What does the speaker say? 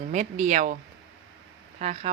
เม็ดเดียว ถ้าเข้า